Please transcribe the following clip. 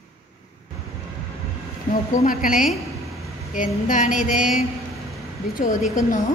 നോക്കൂ മക്കളെ, എന്താണിത്? ഇത് ചോദിക്കുന്നു.